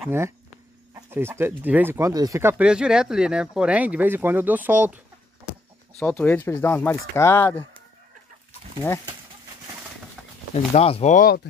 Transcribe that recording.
Né? Vocês, de vez em quando, eles ficam presos direto ali, né? Porém, de vez em quando eu solto. Solto eles pra eles dar umas mariscadas, né? Eles dão umas voltas.